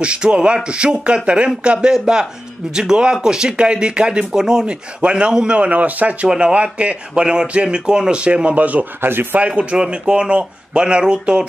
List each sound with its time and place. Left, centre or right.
0.0 s speech: right
6.2 s speech: centre
9.0 s speech: right
9.4 s speech: right